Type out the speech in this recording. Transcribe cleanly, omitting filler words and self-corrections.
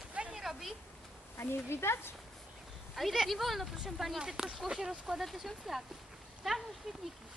Pani robi? A nie widać? Ale tak nie wolno, proszę pani, tak to szkło się rozkłada 1000 lat. Tam są śmietniki.